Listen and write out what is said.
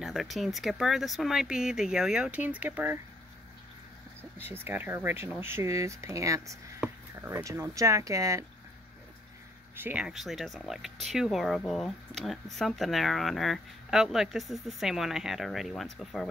Another Teen Skipper. This one might be the Yo-Yo Teen Skipper. She's got her original shoes, pants, her original jacket. She actually doesn't look too horrible. Something there on her. Oh, look, this is the same one I had already once before.